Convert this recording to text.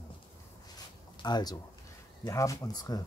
Also, wir haben unsere